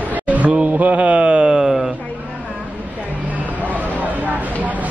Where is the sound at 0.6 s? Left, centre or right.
Right.